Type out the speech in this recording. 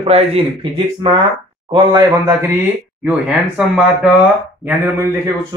Prize in फिजिक्समा कसलाई भन्दाखेरि यो ह्यान्डसमबाट यहाँनिर मैले लेखेको छु।